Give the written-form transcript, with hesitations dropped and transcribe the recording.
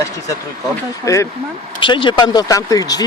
Gaśnicę trójkąt. Przejdzie pan do tamtych drzwi.